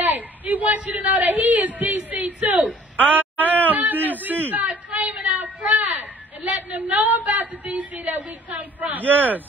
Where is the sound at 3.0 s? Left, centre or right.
Right.